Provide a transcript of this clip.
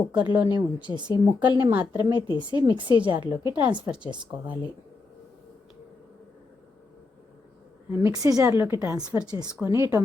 కుక్కర్లోనే ఉంచేసి ముక్కల్ని మాత్రమే తీసి మిక్సీ జార్లోకి ట్రాన్స్ఫర్ చేసుకోవాలి. మిక్సీ జార్లోకి ట్రాన్స్ఫర్ చేసుకొని.